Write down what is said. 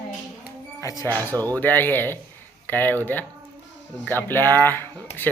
अच्छा, सो उद्या हे आहे, काय आहे उद्या आपल्या?